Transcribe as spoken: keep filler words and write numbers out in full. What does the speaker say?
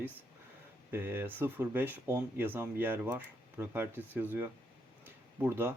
E, sıfır beş on yazan bir yer var. Properties yazıyor. Burada.